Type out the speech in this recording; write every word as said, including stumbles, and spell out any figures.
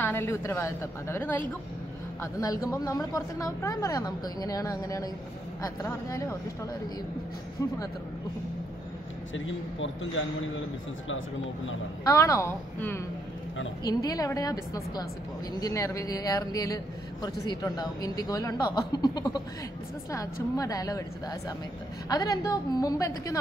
ചാനലിന്റെ ഉത്തരവാദിത്തം. അതവർ നൽകും. അത് നൽകുമ്പം നമ്മൾ പുറത്തിരുന്ന് അഭിപ്രായം പറയാം, നമുക്ക് ഇങ്ങനെയാണ് അങ്ങനെയാണ്. എത്ര പറഞ്ഞാലും അവർക്ക് ഇഷ്ടമുള്ളവർ ചെയ്യും, മാത്രമേ ഉള്ളൂ. ശരിക്കും പുറത്തും ജാൻമണി ഇതുപോലെ ബിസിനസ് ക്ലാസ് ഒക്കെ നോക്കുന്ന ആളാണ്. ആണോ? ഉം. ആണോ? ഇന്ത്യയിൽ എവിടെയാ ബിസിനസ് ക്ലാസ് ഇപ്പോൾ? Indian airway air ഇന്ത്യയിൽ കുറച്ച് സീറ്റുണ്ടാവും, ഇൻഡിഗോയിലുണ്ടോ ബിസിനസ് ക്ലാസ്? ചുമ്മാ ഡയലോഗ് അടിച്ചത് ആ സമയത്ത്. അതിനെന്തോ മുമ്പ് എന്തൊക്കെയോ.